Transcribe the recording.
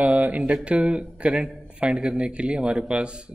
Inductor current find करने के लिए हमारे पास